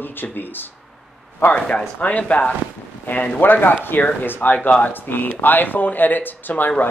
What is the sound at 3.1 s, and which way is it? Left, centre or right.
Speech, left.